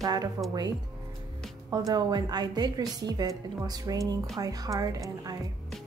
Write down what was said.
Bad of a wait. Although when I did receive it, it was raining quite hard and I